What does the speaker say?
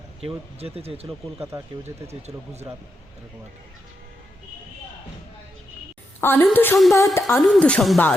কেউ যেতে চেয়েছিল কলকাতা, কেউ যেতে চেয়েছিল গুজরাট, এরকম আর কি। আনন্দ সংবাদ, আনন্দ সংবাদ।